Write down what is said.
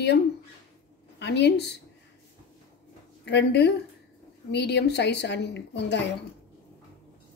Medium onions 2 medium size வெங்காயம்.